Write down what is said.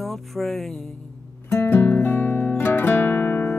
Praying.